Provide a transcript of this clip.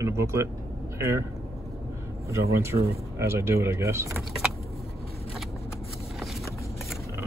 In the booklet here, which I'll run through as I do it, I guess.